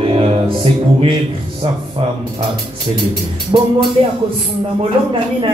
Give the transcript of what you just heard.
Secourir sa femme à s'élever. Bongo nde akosunga molongani na.